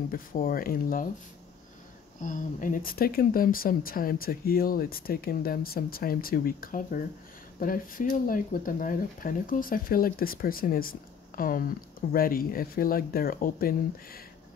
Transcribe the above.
Before in love. And it's taken them some time to heal. It's taken them some time to recover. But I feel like with the Knight of Pentacles, I feel like this person is ready. I feel like they're open.